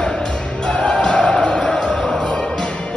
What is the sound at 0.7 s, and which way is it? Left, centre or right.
Music, left.